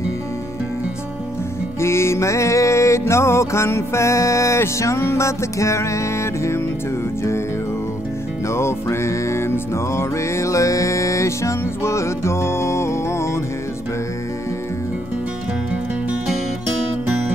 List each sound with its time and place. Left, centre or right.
1.8 s music: left
8.5 s music: left